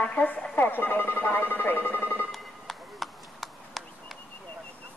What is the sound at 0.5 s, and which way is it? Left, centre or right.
Speech, left.